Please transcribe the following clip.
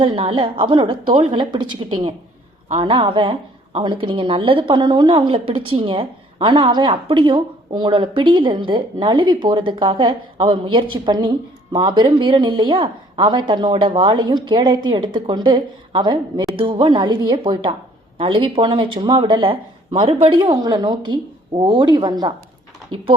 னால அவனோட தோள்களை பிடிச்சுக்கிட்டீங்க. ஆனா அவனுக்கு நீங்க நல்லது பண்ணணும்னு அவங்கள பிடிச்சீங்க. ஆனா அவன் அப்படியும் உங்களோட பிடியிலிருந்து நழுவி போறதுக்காக அவன் முயற்சி பண்ணி, மாபெரும் வீரன் இல்லையா, அவன் தன்னோட வாளையும் கேடயத்தையும் எடுத்துக்கொண்டு அவன் மெதுவா நழுவியே போயிட்டான். நழுவி போனவன் சும்மா விடல, மறுபடியும் உங்களை நோக்கி ஓடி வந்தான். இப்போ.